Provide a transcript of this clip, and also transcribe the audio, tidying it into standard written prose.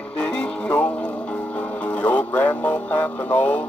Yo, your grandma, pap, and all.